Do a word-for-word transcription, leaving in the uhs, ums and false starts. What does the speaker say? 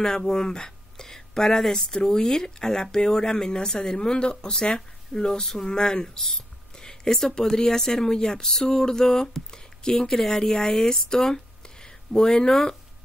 Una bomba para destruir a la peor amenaza del mundo, o sea, los humanos. Esto podría ser muy absurdo. ¿Quién crearía esto? Bueno,